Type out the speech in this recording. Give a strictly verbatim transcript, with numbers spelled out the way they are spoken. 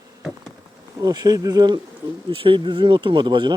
O şey düzen şey düzgün oturmadı bacına.